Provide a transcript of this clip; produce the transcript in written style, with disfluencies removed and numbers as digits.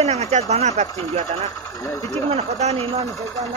نا ن٘چس بنا ببچن جو تا نا۔ چِک من خدا نی امام سجاد۔